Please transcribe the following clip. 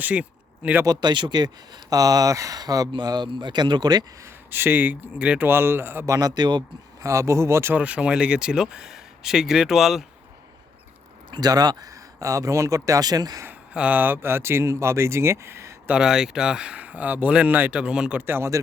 নিরাপত্তা ইস্যুকে কেন্দ্র করে সেই গ্রেট ওয়াল বানাতেও বহু বছর সময় লেগেছিল। সেই গ্রেট ওয়াল যারা ভ্রমণ করতে আসেন চীন বা বেইজিংয়ে, তারা একটা বলেন না এটা ভ্রমণ করতে। আমাদের।